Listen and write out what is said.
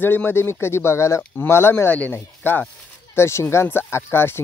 जळीमध्ये मी कधी बघायला मला मिळाले नाही का, तर शिंगांचा आकार.